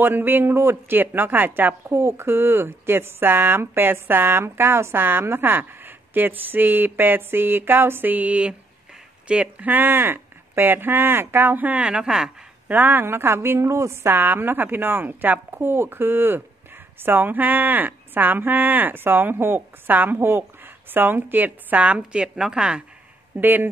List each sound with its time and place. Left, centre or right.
0.0 s speech: right
1.9 s speech: right; by 12.3 s centre
12.6 s speech: right
14.0 s speech: right; by 22.8 s centre
23.3 s speech: right